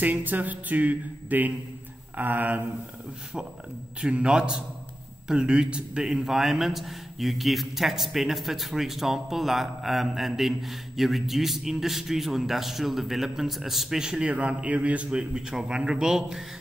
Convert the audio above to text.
Incentive to then to not pollute the environment. You give tax benefits, for example, and then you reduce industries or industrial developments, especially around areas which are vulnerable.